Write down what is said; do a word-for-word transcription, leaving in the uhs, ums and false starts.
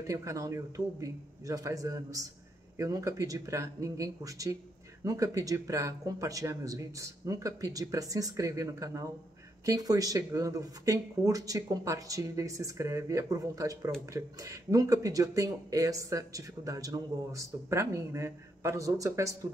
Eu tenho canal no YouTube já faz anos. Eu nunca pedi para ninguém curtir, nunca pedi para compartilhar meus vídeos, nunca pedi para se inscrever no canal. Quem foi chegando, quem curte, compartilha e se inscreve, é por vontade própria. Nunca pedi, eu tenho essa dificuldade, não gosto. Pra mim, né? Para os outros eu peço tudo.